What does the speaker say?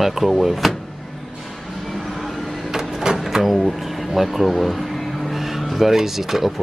Microwave, Kenwood microwave, very easy to open.